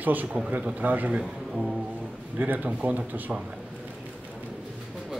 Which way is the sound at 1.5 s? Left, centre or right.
Right.